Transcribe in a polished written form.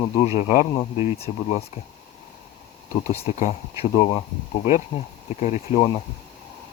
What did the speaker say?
Дуже гарно, дивіться, будь ласка. Тут ось така чудова поверхня, така рифльона.